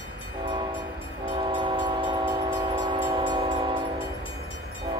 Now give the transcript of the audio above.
(no speech)